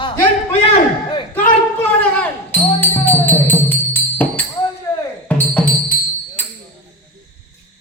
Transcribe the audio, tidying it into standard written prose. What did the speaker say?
என் பெயர் கார்கோடகன்.